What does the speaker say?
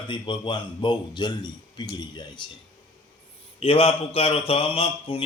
ભગવાન બહુ જલ્દી પીગળી જાય છે. એવા પુકારો થવામાં પુણ્ય.